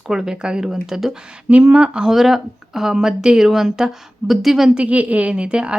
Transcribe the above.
ಕೊಳ್ಬೇಕಾಗಿರುವಂಥದ್ದು. ನಿಮ್ಮ ಅವರ ಮಧ್ಯೆ ಇರುವಂಥ ಬುದ್ಧಿವಂತಿಕೆ ಏನಿದೆ.